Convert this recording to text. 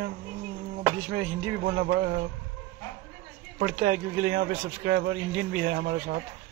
बीच में हिंदी भी बोलना पड़ता है क्योंकि यहाँ पे सब्सक्राइबर इंडियन भी है हमारे साथ।